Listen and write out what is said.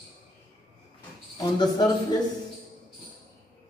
On the surface.